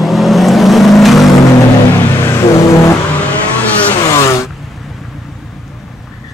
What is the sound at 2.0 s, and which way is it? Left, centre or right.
Vehicle, left.